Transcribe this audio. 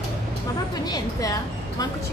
Ma proprio niente, eh? Manco.